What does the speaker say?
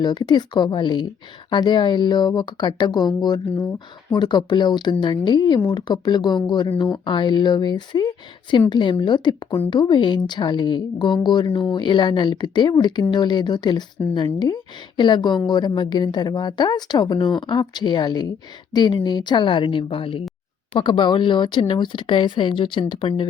తీసుకోవాలి. అదే ఆయిల్లో ఒక కట్ట గోంగూరను 3 కప్పులు అవుతుందండి. ఈ 3 కప్పుల గోంగూరను ఆయిల్లో వేసి సిమ్ ఫ్లేమ్లో తిప్పుకుంటూ వేయించాలి. గోంగూరను ఇలా నలిపితే ఉడికిందో లేదో తెలుస్తుందండి. ఇలా గోంగూర మగ్గిన తర్వాత స్టవ్ను ఆఫ్ చేయాలి. దీనిని చల్లారనివ్వాలి. ఒక బౌల్లో చిన్న ఉసిరికాయ సైజు చింతపండు.